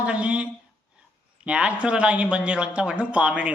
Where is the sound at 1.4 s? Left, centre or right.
Right.